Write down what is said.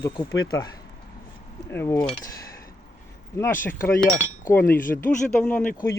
До копита. Вот. В наших краях коней вже дуже давно не кують.